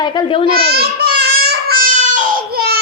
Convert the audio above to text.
ऐकायला देऊ नाही राहिली.